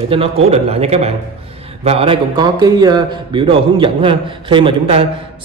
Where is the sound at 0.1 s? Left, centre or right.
Centre.